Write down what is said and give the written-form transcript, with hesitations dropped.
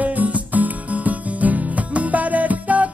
But it does.